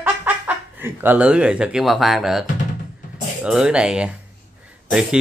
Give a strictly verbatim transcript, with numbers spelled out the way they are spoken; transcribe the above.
Có lưới rồi sao kiếm ba phan được. Có lưới này từ khi.